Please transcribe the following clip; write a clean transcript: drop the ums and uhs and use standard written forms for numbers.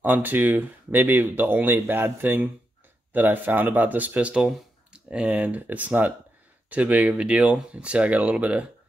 Onto maybe the only bad thing that I found about this pistol, and it's not too big of a deal. You can see I got a little bit of